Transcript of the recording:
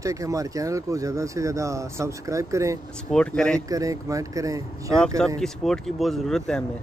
है कि हमारे चैनल को ज़्यादा से ज़्यादा सब्सक्राइब करें, सपोर्ट करें, लाइक करें, कमेंट करें, शेयर करें। आप सबकी सपोर्ट की बहुत ज़रूरत है हमें।